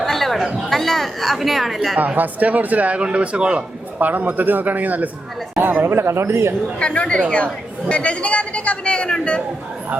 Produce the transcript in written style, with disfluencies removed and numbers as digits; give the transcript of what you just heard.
നല്ല പടം, നല്ല അഭിനയമാണ് എല്ലാവരും. ഫസ്റ്റ് ഹാഫ് കുറച്ച് ലാഗ് ഉണ്ട്, പക്ഷെ കൊള്ളാം. പടം മൊത്തത്തിൽ നോക്കുകയാണെങ്കിൽ നല്ല സിനിമ. ആ, കുഴപ്പമില്ല, കണ്ടോണ്ടിരിക്കുക. കണ്ടോണ്ടിരിക്കാം. രജനീകാന്തിന്റെ ഒക്കെ അഭിനയം എങ്ങനെയുണ്ട്?